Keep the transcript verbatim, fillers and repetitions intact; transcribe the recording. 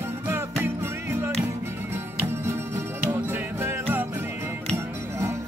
Una cinturita y la noche te la medí.